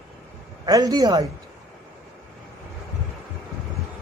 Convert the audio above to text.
Aldehyde.